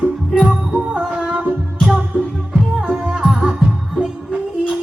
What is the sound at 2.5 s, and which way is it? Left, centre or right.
Music, centre.